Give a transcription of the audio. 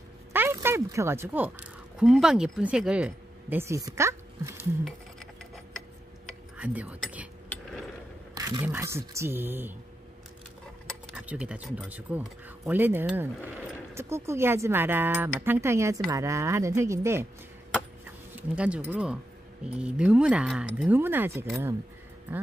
딸딸 묵혀가지고 금방 예쁜 색을 낼 수 있을까? 안 되면 어떡해. 안 되면 할 수 있지. 앞쪽에다 좀 넣어주고, 원래는 꾹꾹이 하지 마라, 막 탕탕이 하지 마라 하는 흙인데, 인간적으로 이 너무나 너무나 지금.